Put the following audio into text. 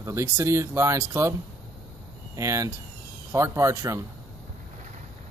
The League City Lions Club and Clark Bartram.